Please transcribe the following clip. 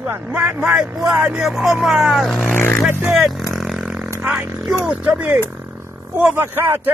My boy named Omar, we dead. I used to be over Carter.